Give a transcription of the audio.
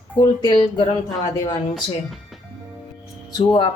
ફૂલ તેલ ગરમ થવા દેવાનું છે. જુઓ.